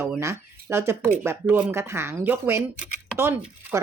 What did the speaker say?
นะ เราจะปลูกแบบรวมกระถางยกเว้นต้นก